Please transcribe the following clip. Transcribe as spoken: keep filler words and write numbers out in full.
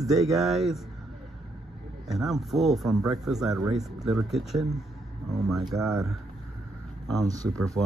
Day, guys, and I'm full from breakfast at Ray's Little Kitchen. Oh my God, I'm super full.